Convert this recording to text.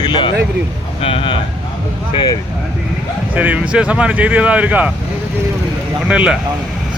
இல்லையா? சரி சரி, விசேஷமான செய்தி ஏதாவது இருக்கா? ஒன்றும் இல்லை.